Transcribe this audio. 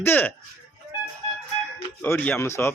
Ori yam sɔ.